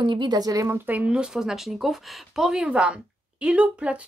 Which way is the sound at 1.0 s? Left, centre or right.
Centre.